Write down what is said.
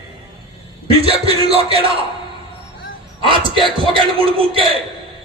বিজেপির লোকেরা আজকে খগেন মুর্মুকে।